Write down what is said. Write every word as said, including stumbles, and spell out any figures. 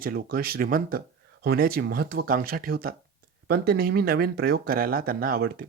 लोक श्रीमंत होण्याची महत्त्वाकांक्षा ठेवतात, पण ते नेहमी नवीन प्रयोग करायला त्यांना आवडते.